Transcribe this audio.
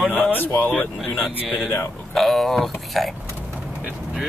Do not swallow it and do not spit it out. Okay. Okay. It's